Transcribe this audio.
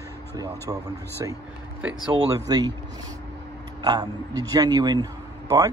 For the R1200C. Fits all of the genuine bike.